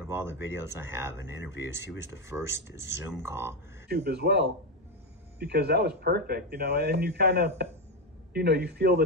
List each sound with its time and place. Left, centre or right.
0.0 s speech: centre
3.9 s speech: right